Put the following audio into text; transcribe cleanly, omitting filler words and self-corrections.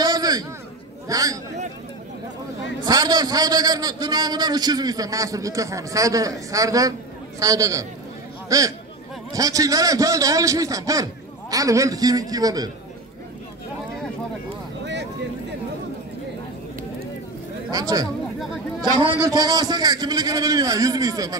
Yozing. Sardor savdogar nomidan 300 ming so'm Mas'ud ukaxon. Sardor savdogar. Ey, qochinglar, bo'ldi, olishmaysan, bor. Ali bo'ldi, kiyiming kiyib olaver. Qancha? Jahongir tog'asi ekan, kimligini bilmayman, 100 ming so'm.